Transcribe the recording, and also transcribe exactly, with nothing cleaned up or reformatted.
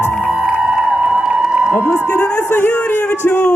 Оплески Денису Юрійовичу!